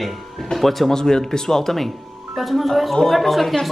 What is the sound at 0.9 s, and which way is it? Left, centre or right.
Speech, centre.